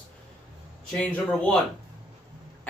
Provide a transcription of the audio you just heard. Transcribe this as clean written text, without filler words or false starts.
Change number one.